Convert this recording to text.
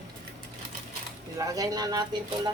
Ilagay na natin ito.